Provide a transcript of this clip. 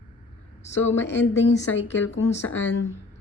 So, may ending cycle kung saan.